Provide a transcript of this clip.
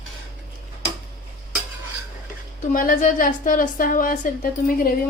तुम्हाला जर जास्त रस्सा हवा असेल तर तुम्ही ग्रेव्ही.